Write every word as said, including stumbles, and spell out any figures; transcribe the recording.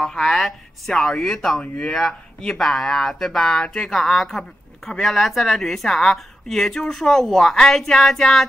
还小于等于一百啊，对吧？这个啊，可可别来再来捋一下啊。也就是说，我 i 加加。